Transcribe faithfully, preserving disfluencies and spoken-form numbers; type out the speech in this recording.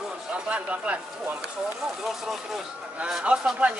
Pelan-pelan, pelan-pelan. Wah, sampai sono. Terus, terus, terus. Nah, awas pelan-pelan.